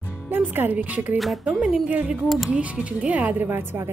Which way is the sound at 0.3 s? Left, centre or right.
Right.